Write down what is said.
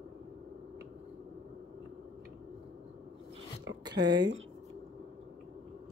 Okay.